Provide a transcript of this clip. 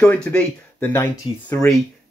Going to be the 93.